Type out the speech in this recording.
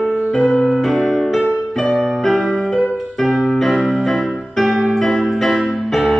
(no speech)